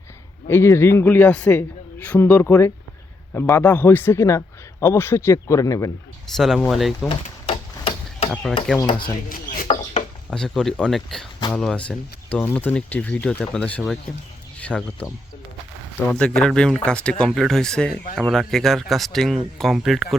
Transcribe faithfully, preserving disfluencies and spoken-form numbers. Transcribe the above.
এই যে রিংগুলি আছে সুন্দর করে বাঁধা হয়েছে কিনা অবশ্যই চেক করে নেবেন। আসসালামু আলাইকুম, আপনারা কেমন আছেন? আশা করি অনেক ভালো আছেন। তো নতুন একটি ভিডিওতে আপনাদের সবাইকে স্বাগতম। তো আমাদের গ্রেড বিম কাজটি কমপ্লিট হয়েছে, আমরা কেকার কাস্টিং কমপ্লিট করে।